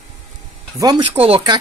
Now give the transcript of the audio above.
Vamos colocar